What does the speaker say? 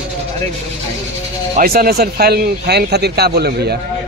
ऐसा ऐसा फाइन खातिर का बोले भैया?